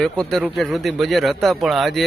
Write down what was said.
71 રૂપિયા સુધી બજાર હતા, પણ આજે.